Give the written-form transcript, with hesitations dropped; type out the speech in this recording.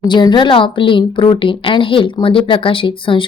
Journal of Lean Protein and हेल्थमध्ये प्रकाशित.